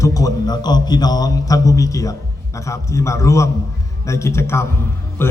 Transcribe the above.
ทุกคนแล้วก็พี่น้องท่านผู้มีเกียรตินะครับ ที่มาร่วมในกิจกรรมเปิด